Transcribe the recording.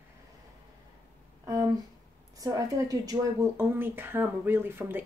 So I feel like your joy will only come really from the